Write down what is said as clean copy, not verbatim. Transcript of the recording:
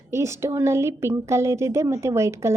ಈ ಸ್ಟೋನಲ್ಲಿ pink colour ಇದೆ ಮತ್ತು ವೈಟ್ ಕಲರ್.